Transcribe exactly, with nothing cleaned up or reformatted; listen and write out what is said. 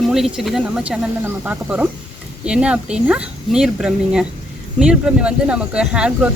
மூலிகை செடி தான் நம்ம சேனலில் நம்ம பார்க்க போகிறோம். என்ன அப்படின்னா நீர் பிரம்மிங்க. நீர் பிரம்மி வந்து நமக்கு ஹேர் க்ரோத்.